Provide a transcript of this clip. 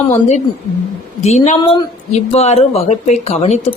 வந்து தினமும் இவ்வாறு வகுப்பை கவனித்து.